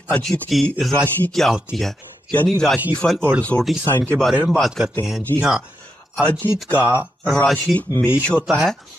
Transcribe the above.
अजित की राशि क्या होती है, यानी राशिफल और ज़ोडिएक साइन के बारे में बात करते हैं। जी हाँ, अजित का राशि मेष होता है।